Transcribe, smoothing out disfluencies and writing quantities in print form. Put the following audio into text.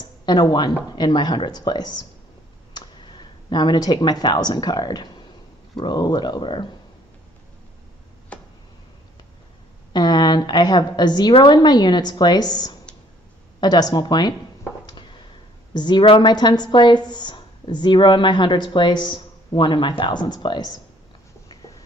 and a 1 in my hundreds place. Now I'm going to take my thousand card, roll it over. And I have a 0 in my units place, a decimal point, 0 in my tenths place, 0 in my hundreds place, 1 in my thousands place.